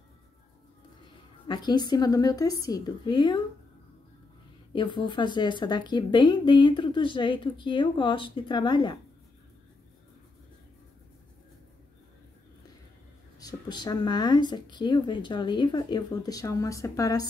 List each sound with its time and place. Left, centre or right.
1.5 s speech: centre
4.7 s speech: centre
13.4 s speech: centre